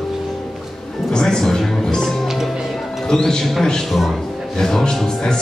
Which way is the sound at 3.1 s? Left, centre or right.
Centre.